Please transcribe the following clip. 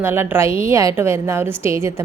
നല്ല ഡ്രൈ ആയിട്ട് വരുന്ന ആ ഒരു സ്റ്റേജ്.